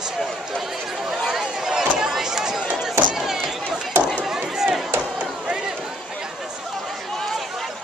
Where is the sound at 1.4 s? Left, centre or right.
Centre.